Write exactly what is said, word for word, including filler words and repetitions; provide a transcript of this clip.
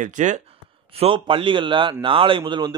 So பள்ளிகளில் நாளை முதல் வந்து.